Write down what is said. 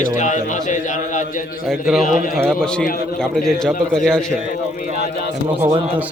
હવન કરે છે. ગ્રહ હોમ થયા પછી આપણે જે જપ કર્યા છે એમનો હવન થશે.